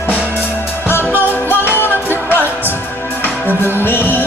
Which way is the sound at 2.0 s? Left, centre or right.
Right.